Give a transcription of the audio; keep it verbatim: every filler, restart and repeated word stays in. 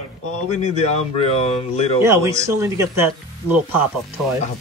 Oh, we need the Umbreon little boy. Yeah, We still need to get that little pop-up toy.